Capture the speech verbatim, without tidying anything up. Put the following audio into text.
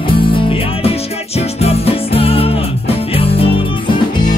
Я лишь хочу, чтоб ты знала, я буду.